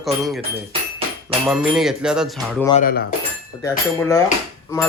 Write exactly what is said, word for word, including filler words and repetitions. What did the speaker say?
करून घेतले ना. मम्मीने घेतले आता झाडू मारायला, तर त्याच्यामुळं मला.